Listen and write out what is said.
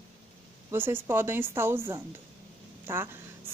Vocês podem estar usando, tá?